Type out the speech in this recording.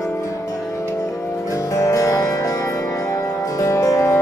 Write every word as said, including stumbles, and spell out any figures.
(no speech)